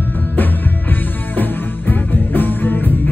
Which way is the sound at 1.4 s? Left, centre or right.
Left.